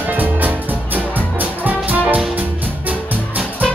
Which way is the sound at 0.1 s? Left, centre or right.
Right.